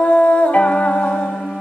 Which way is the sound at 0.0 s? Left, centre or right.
Left.